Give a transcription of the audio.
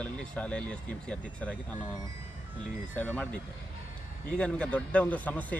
ಶಾಲೆಯಲ್ಲಿ SDMC ಅಧ್ಯಕ್ಷರಾಗಿ ನಾನು ಇಲ್ಲಿ ಸೇವೆ ಮಾಡ್ತಿದ್ದೆ. ಈಗ ನಿಮಗೆ ದೊಡ್ಡ ಒಂದು ಸಮಸ್ಯೆ.